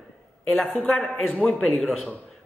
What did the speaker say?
El azúcar es muy peligroso.